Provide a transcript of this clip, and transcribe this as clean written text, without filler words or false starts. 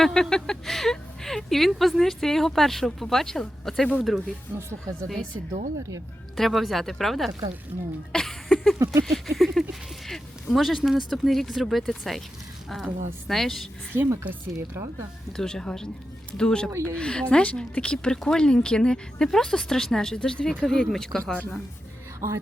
І він по знижці, я його першого побачила. Оцей був другий. Ну слухай, за 10 доларів. Треба взяти, правда? Така, ну, Можеш на наступний рік зробити цей. Клас. Знаєш, Схеми красиві, правда? Дуже гарні. Дуже. Ой, я їх два візьму. Знаєш, такі прикольненькі, не просто страшне щось, даже диви, яка відьмочка гарна. А,